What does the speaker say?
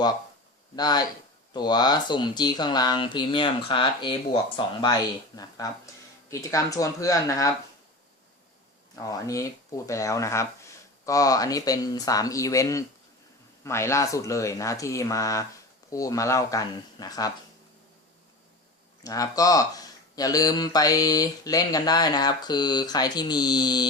วกได้ตั๋วสุ่มจี้เครื่องราง Premium Card A บวก2ใบนะครับ กิจกรรมชวนเพื่อนนะครับ อ๋อ อันนี้พูดไปแล้วนะครับ ก็อันนี้เป็น3อีเวนต์ ใหม่ล่าสุดเลยนะที่มาพูดมาเล่ากันนะครับ นะครับ ก็อย่าลืมไปเล่นกันได้นะครับ คือใครที่มี